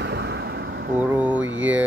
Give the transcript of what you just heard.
Puro.